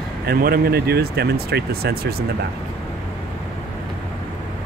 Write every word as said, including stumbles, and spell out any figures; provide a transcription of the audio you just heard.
And what I'm gonna do is demonstrate the sensors in the back.